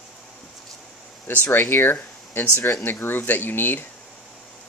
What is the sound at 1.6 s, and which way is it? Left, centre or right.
Speech, left.